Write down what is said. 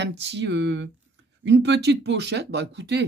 Une petite pochette. Bah écoutez,